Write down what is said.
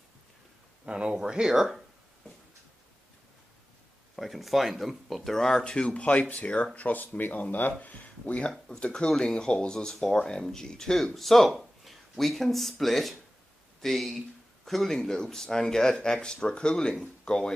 And over here, if I can find them, but there are two pipes here, trust me on that, we have the cooling hoses for MG2. So we can split the cooling loops and get extra cooling going.